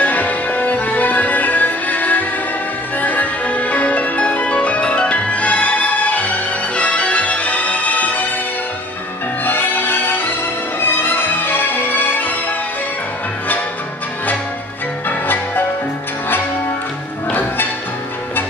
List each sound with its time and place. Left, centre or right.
0.0 s music: left
3.0 s marimba: left
6.8 s music: left
9.4 s music: left
15.0 s music: left